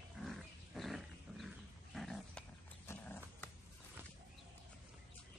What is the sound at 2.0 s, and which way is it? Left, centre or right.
Dog, centre.